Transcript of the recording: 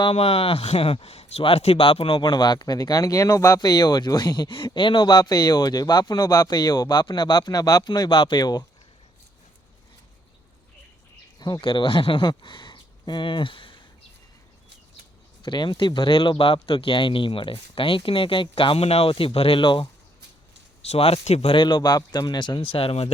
આમાં સ્વાર્થી બાપનો પણ વાંક નથી, કારણ કે એનો બાપે એવો જ હોય, એનો બાપે એવો જ હોય, બાપનો બાપે એવો, બાપના બાપના બાપનોય બાપ એવો. શું કરવાનું? પ્રેમથી ભરેલો બાપ તો ક્યાંય નહીં મળે. કંઈક ને કંઈક કામનાઓથી ભરેલો, સ્વાર્થથી ભરેલો બાપ તમને સંસારમાં.